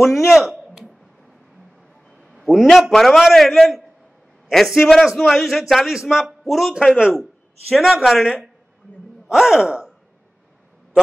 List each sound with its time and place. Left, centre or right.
0.0 s a man's voice: centre
2.1 s a sound: centre
2.7 s a man's voice: centre
7.7 s a man's voice: centre
9.3 s a man's voice: centre